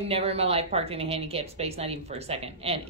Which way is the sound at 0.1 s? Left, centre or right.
Right.